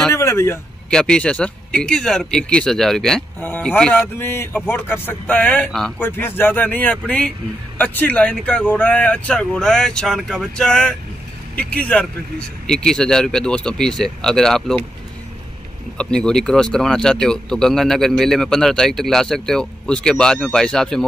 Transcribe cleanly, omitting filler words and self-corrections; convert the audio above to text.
भैया क्या फीस है सर? 21,000 रुपये। 21,000 रुपये है। हाँ, हर आदमी अफोर्ड कर सकता है। हाँ। कोई फीस ज्यादा नहीं है अपनी। अच्छी लाइन का घोड़ा है, अच्छा घोड़ा है, शान का बच्चा है। 21,000 रुपये फीस है। 21,000 रुपये दोस्तों फीस है। अगर आप लोग अपनी घोड़ी क्रॉस करवाना चाहते हो तो गंगानगर मेले में 15 तारीख तक ला सकते हो। उसके बाद में भाई साहब से।